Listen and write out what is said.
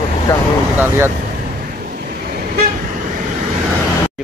Gedang dulu kita lihat.